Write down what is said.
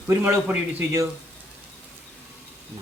കുരുമുളക് പൊടി ഇടി സിജു.